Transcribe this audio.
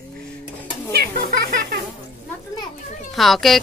हाँ, ओके।